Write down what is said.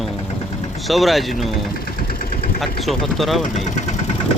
સ્વરાજનું 717 આવે ને એ.